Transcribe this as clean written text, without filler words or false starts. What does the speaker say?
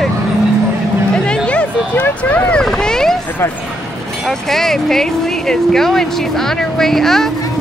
And then, yes, it's your turn, Pace. Okay, Paislee is going. She's on her way up.